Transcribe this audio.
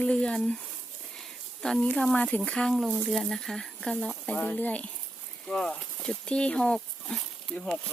เรือน ตอนนี้เรามาถึงข้างโรงเรือนนะคะ ก็เลาะไปเรื่อย ก็ ๆ จุดที่6 ที่6